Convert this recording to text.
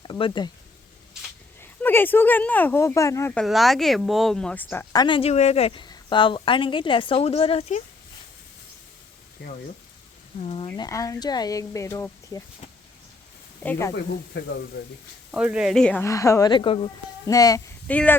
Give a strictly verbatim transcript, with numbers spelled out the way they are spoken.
બધા એમાં કઈ સુગંધ ન હોય, હોભા ન હોય, પણ લાગે બહુ મસ્ત. આના જેવું એ કઈ આને કેટલા ચૌદ વર્ષ થયા. ક્યાં આવ્યો? હા, ને આમ જો આ એક બે રોપ થયા. એકાદ. બુક થઈ ગયું ઓલરેડી. ઓલરેડી, હા. વરે કોક ને તિલક.